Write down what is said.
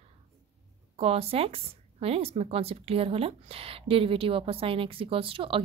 Cos x, होइन? यसमा concept clear होला। Derivative of sine x equals to अघि।